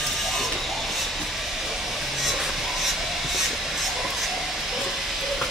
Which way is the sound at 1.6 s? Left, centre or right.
Centre.